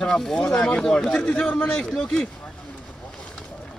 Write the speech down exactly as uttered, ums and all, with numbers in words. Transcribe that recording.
बहुत आगे बढ़ दूसरे तीसरे बार मैंने एक की।